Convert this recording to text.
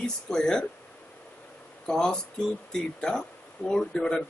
Square cos cube theta whole divided.